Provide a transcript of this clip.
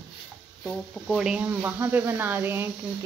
तो पकौड़े हम वहाँ पे बना रहे हैं क्योंकि।